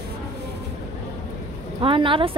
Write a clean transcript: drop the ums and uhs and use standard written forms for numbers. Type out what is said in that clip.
Ah, naara sa.